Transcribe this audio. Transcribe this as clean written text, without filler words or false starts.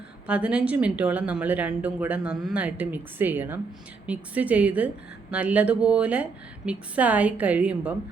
15 മിനിറ്റോളം നമ്മൾ രണ്ടും കൂടെ നന്നായിട്ട് മിക്സ് ചെയ്യണം. മിക്സ് ചെയ്ത് നല്ലതുപോലെ മിക്സായി കഴിയുമ്പം.